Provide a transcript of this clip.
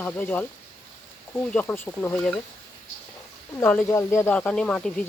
হবে জল, খুব যখন শুকনো হয়ে যাবে, নাহলে জল দেওয়া দরকার নেই, মাটি ভিজে।